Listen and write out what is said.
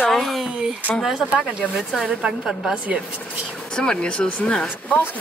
Ej. Når jeg så bakker lige om lidt, så er jeg lidt bange for, at den bare siger. Så må den jo sidde sådan her. Hvor skal